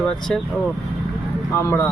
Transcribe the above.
পাচ্ছেন ও আমরা।